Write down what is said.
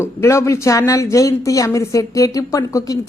Global channel Jayanthi Amirisetti tip and cooking.